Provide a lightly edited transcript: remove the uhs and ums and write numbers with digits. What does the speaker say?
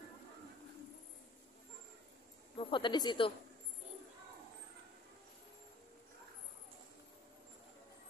Mau foto di situ.